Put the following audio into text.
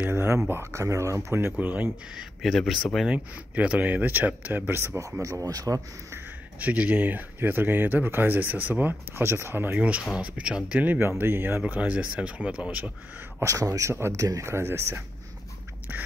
Yerlar ham bor. Kameralar ham polni qo'yilgan. Bu yerda birisi bor, kiradigan yerda chapda birisi bor, hurmatli obunachilar. Shu kiradigan yerda bir kanalizatsiyasi bor. Hojatxona, yuvinish xonasi uchun отдельный, bu yoqda yana bir kanalizatsiyamiz, hurmatli obunachilar. Oshxona uchun отдельный kanalizatsiya.